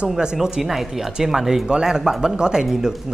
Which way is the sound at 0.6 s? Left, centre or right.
Centre.